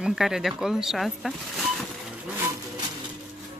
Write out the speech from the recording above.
Mâncarea de acolo și asta.